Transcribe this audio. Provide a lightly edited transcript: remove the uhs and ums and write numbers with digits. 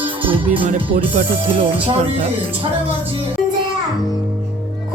খুবই মানে পরিপাটি ছিল অনুষ্ঠানটা। 촬영하지.